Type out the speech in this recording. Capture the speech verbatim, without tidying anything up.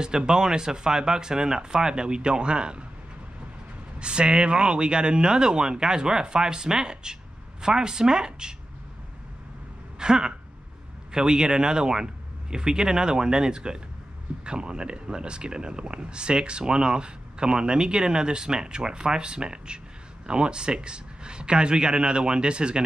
The bonus of five bucks and then that five that we don't have. C'est bon, we got another one. Guys, we're at five smash. Five smash. Huh. Can we get another one? If we get another one, then it's good. Come on, let it let us get another one. Six, one off. Come on, let me get another smash. We're at five smash. I want six. Guys, we got another one. This is gonna